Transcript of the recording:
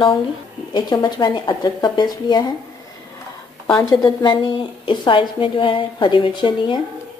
बनाऊंगी। 1 चम्मच मैंने अदरक का पेस्ट लिया है, 5 अदद मैंने इस साइज़ में जो है हरी मिर्चें ली हैं।